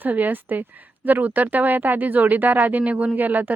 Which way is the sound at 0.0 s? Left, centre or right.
Right.